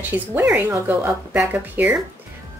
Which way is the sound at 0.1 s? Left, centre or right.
Right.